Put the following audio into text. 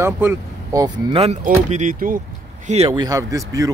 Example of non-OBD2. Here we have this beautiful.